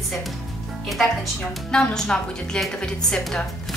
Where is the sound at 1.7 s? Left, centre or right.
Centre.